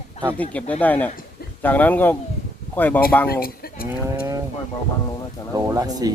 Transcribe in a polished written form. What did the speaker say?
ที่เก็บได้เนี่ย จากนั้นก็ ค่อยเบาบางลง ค่อยเบาบางลงนะจากนั้น โลละ